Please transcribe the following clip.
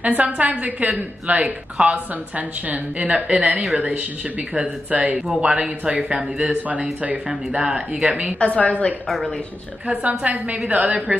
And sometimes it can like cause some tension in any relationship because it's like, well, why don't you tell your family this? Why don't you tell your family that? You get me? As far as like our relationship. Because sometimes maybe the other person